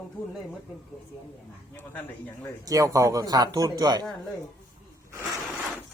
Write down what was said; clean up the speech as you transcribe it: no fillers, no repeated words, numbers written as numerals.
งทุนเลยหมดเป็นเกือบแสนแล้ว ยังบ่ทันได้อีหยังเลย เกี่ยวเขาก็ขาดทุนจ้อย งานเลย